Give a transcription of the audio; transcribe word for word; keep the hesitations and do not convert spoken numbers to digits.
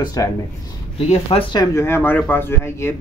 Style में। तो ये फर्स्ट टाइम जो है हमारे पास जो है ये।